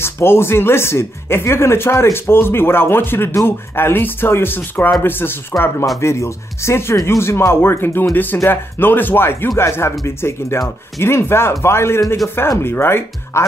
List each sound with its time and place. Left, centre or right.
0.0 s speech: left
5.9 s speech: left